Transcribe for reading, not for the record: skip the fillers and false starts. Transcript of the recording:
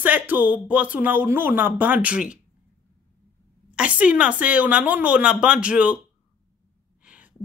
Settle, but una know una boundary. I see now say una no know una boundary o.